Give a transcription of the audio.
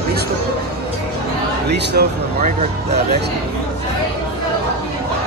Listo. Listo for Mario Kart Dex.